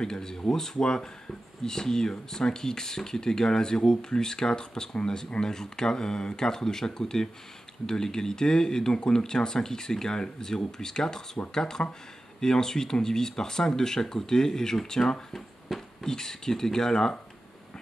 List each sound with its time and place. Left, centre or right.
0.0 s speech: centre
15.3 s speech: centre